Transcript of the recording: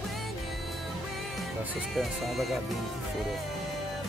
Da suspensão da cabine que furou.